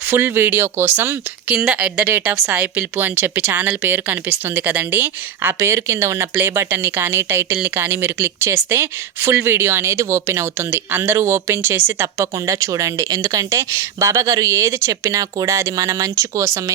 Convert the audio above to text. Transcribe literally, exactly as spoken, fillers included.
Full video కోసం కింద at the rate of Sai పిలుపు అని చెప్పి ఛానల్ పేరు కనిపిస్తుంది కదండి. ఆ పేరు కింద ఉన్న ప్లే బటన్ని కానీ టైటిల్ని కానీ మీరు క్లిక్ చేస్తే ఫుల్ వీడియో అనేది ఓపెన్ అవుతుంది. అందరూ ఓపెన్ చేసి తప్పకుండా చూడండి. ఎందుకంటే బాబాగారు ఏది చెప్పినా కూడా అది మన మంచి కోసమే.